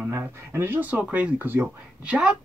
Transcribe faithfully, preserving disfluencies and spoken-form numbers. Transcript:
And it's just so crazy because, yo, Jack